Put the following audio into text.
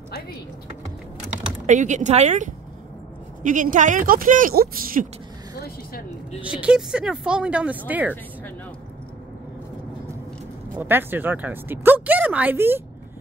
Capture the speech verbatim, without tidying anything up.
Ivy! Are you getting tired? You getting tired? Go play. Oops, shoot. She said she keeps sitting there falling down the stairs. No. Well, the back stairs are kind of steep. Go get him, Ivy!